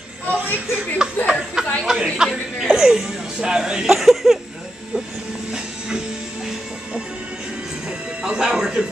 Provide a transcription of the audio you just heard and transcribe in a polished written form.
Oh, it could be better cuz I could be giving her. Chat right here. How's that working?